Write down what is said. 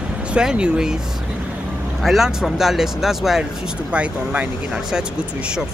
So anyways, I learned from that lesson. That's why I refused to buy it online again. I decided to go to a shop.